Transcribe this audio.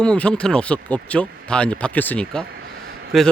형태는 없죠. 다 이제 바뀌었으니까. 그래서.